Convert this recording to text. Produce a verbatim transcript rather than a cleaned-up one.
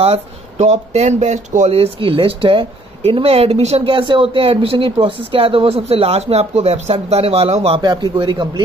Top ten best colleges की list है। इनमें एडमिशन कैसे होते हैं, एडमिशन की प्रोसेस क्या है, तो वो सबसे लास्ट में आपको वेबसाइट बताने वाला हूँ, वहां पे आपकी क्वेरी कंप्लीट।